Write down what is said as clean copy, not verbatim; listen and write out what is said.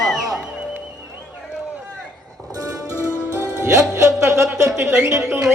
ಎತ್ತೆತ್ತ ಕತ್ತೆತ್ತಿ ಕಣ್ಣಿಟ್ಟು.